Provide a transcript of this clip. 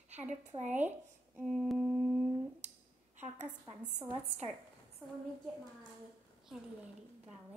How to play Hot Cross Buns. So let's start. So let me get my handy dandy palette.